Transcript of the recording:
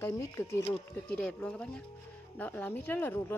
Cây mít cực kỳ rụt, cực kỳ đẹp luôn các bác nhé. Đó, lá mít rất là rụt luôn.